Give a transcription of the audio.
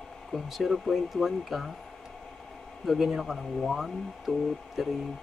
Kung 0.1 ka, gaganyan ka ng 1, 2, 3,